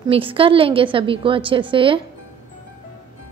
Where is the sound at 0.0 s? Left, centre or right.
Centre.